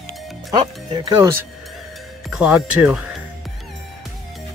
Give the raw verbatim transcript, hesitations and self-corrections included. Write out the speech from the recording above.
Oh, there it goes. Clogged too.